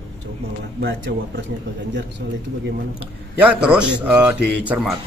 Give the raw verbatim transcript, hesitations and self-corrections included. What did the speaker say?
Coba bacawapresnya Pak Ganjar soal itu bagaimana, Pak? Ya, terus uh, dicermati.